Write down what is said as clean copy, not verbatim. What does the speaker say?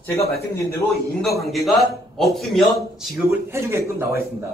제가 말씀드린 대로 인과관계가 없으면 지급을 해주게끔 나와 있습니다.